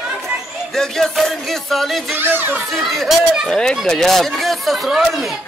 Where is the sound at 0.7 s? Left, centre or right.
Centre.